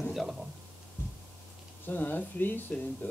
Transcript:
I alla fall. Sådana här fryser inte.